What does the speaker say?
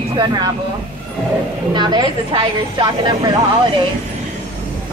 To unravel. Now there's the tigers stocking up for the holidays.